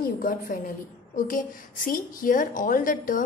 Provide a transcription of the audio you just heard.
You got finally. Okay, see here all the terms.